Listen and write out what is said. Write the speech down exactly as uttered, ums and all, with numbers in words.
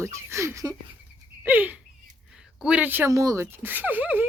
Куряча молодь.